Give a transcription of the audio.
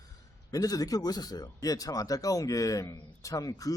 몇 년째 느끼고 있었어요. 이게 참 안타까운 게 참 그